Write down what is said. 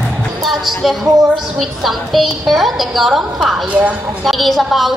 Touch the horse with some paper that got on fire. Okay? It is about